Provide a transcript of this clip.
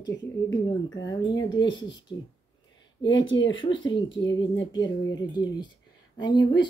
Этих ягненка, а у нее две сиськи. И эти шустренькие, видно, первые родились, они